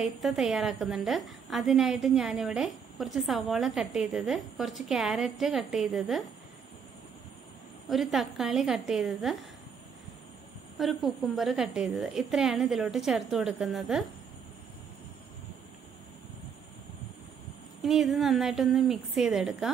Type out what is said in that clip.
റൈത്ത തയ്യാറാക്കുന്നുണ്ട്. അതിനായിട്ട് ഞാനിവിടെ കുറച്ച് സവാള കട്ട് ചെയ്തത്, കുറച്ച് ക്യാരറ്റ് കട്ട് ചെയ്തത്, ഒരു തക്കാളി കട്ട് ചെയ്തത്, ഒരു കുക്കുംബർ കട്ട് ചെയ്തത്, ഇത്രയാണ് ഇതിലോട്ട് ചേർത്ത് കൊടുക്കുന്നത്. ഇനി ഇത് നന്നായിട്ടൊന്ന് മിക്സ് ചെയ്തെടുക്കാം.